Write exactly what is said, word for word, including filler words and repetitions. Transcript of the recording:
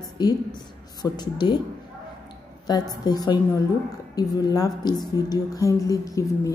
That's it for today. That's the final look. If you love this video, kindly give me